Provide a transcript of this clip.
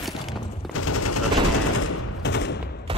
That's